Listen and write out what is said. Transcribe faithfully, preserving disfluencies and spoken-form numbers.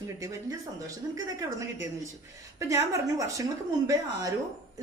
കിട്ടി, വലിയ സന്തോഷം. നിനക്ക് ഇതൊക്കെ എവിടെ നിന്ന് കിട്ടിയെന്ന് ചോദിച്ചു. അപ്പം ഞാൻ പറഞ്ഞു, വർഷങ്ങൾക്ക് മുമ്പേ ആരോ.